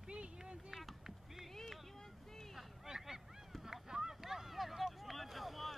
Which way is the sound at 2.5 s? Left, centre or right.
Centre.